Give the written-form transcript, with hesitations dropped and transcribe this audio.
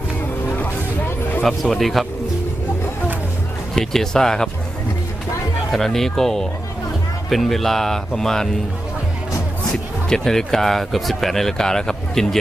ครับสวัสดีครับ เจเจซ่าครับ ขณะนี้ก็ เป็นเวลาประมาณ 17 นาฬิกาเกือบ 18 นาฬิกาแล้วครับเย็น